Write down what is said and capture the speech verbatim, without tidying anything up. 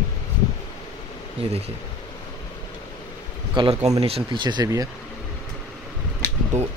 ये देखिए colour combination पीछे से भी है। दो।